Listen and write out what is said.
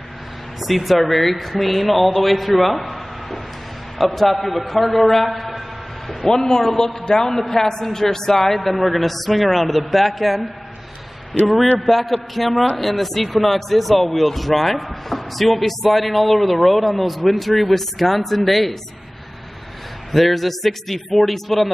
Seats are very clean all the way throughout. Up top you have a cargo rack. One more look down the passenger side, then we're going to swing around to the back end. You have a rear backup camera, and this Equinox is all-wheel drive, so you won't be sliding all over the road on those wintry Wisconsin days. There's a 60-40 split on the